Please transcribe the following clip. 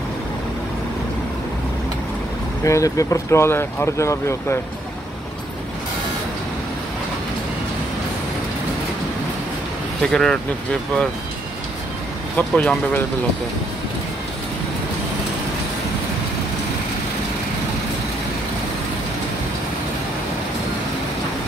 ये जो paper stall है हर जगह पे होता है। सिगरेट, न्यूज़पेपर सब कुछ यहाँ पे अवेलेबल होता है।